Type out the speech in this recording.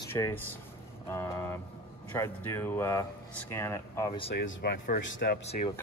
Chase. Tried to do scan it. Obviously, this is my first step, see what